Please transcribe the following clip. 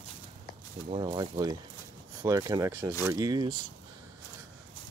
And more than likely, flare connections were used.